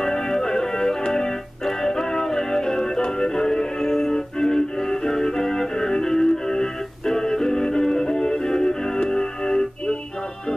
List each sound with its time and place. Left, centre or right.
0.0 s organ: centre